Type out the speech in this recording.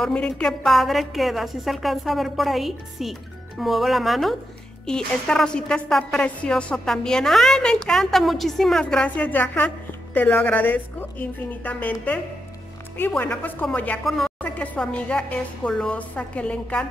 Miren qué padre queda. ¿Sí se alcanza a ver por ahí? Sí, muevo la mano. Y esta rosita está precioso también. ¡Ay, me encanta! Muchísimas gracias, Yaja. Te lo agradezco infinitamente. Y bueno, pues como ya conoce que su amiga es golosa, que le encanta